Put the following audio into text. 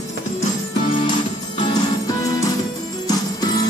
(no speech)